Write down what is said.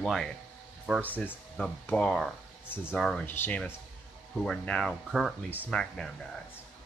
Wyatt versus The Bar, Cesaro and Sheamus, who are now currently SmackDown guys.